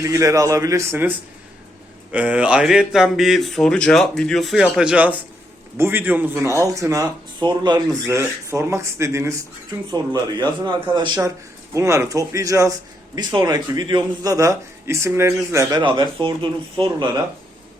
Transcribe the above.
Bilgileri alabilirsiniz. Ayrıyetten bir soru cevap videosu yapacağız. Bu videomuzun altına sorularınızı, sormak istediğiniz tüm soruları yazın arkadaşlar. Bunları toplayacağız. Bir sonraki videomuzda da isimlerinizle beraber sorduğunuz sorulara